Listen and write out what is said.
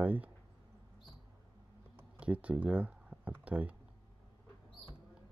Taille qui est égal à taille.